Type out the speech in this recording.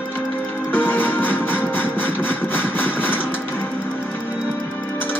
(no speech)